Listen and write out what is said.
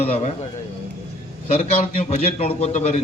ಅದಾವ. ಸರ್ಕಾರ ನೀವು ಬಜೆಟ್ ನೋಡ್ಕೋತ ಬರ್ರಿ.